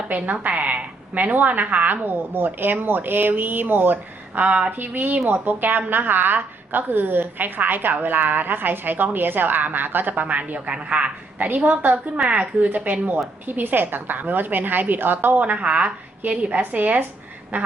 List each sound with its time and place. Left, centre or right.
0.4 s a woman's voice: right
4.4 s a woman's voice: right